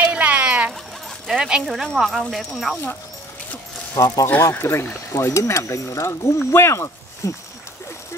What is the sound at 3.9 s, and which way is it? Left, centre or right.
Speech, left.